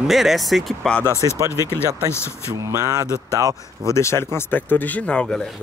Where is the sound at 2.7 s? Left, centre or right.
Right.